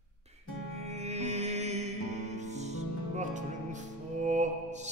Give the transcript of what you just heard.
Peace, muttering thoughts.